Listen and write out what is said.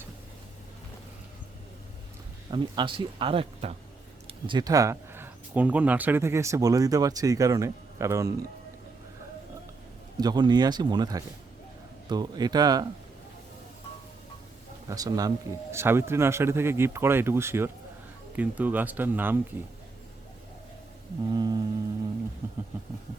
আমি আসি আর একটা, যেটা কোন কোন নার্সারি থেকে এসে বলে দিতে পারছি এই কারণে, কারণ যখন নিয়ে আসি মনে থাকে। তো এটা গাছটার নাম কি? সাবিত্রী নার্সারি থেকে গিফট করা এটুকু শিওর, কিন্তু গাছটার নাম কি?